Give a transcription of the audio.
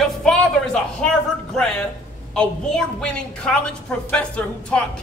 Your father is a Harvard grad, award-winning college professor who taught.